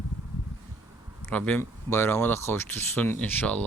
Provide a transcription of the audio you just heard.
Rabbim bayrama da kavuştursun inşallah.